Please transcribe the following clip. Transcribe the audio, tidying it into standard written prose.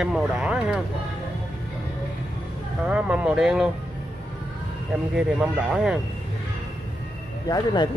Em màu đỏ ha. Đó, mâm màu đen luôn. Em kia thì mâm đỏ ha. Giá cái này thì.